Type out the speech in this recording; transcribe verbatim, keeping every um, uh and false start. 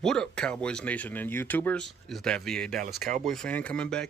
What up, Cowboys Nation and YouTubers? Is that V A Dallas Cowboy fan coming back?